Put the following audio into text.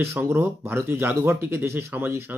সংগ্রহ। ভারতীয় জাদুঘরটিকে দেশের সামাজিক।